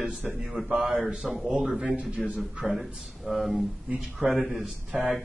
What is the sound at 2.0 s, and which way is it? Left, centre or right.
Speech, right.